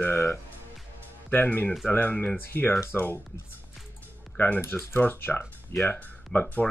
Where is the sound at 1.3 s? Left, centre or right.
Left.